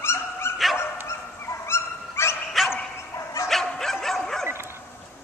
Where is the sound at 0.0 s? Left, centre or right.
Left.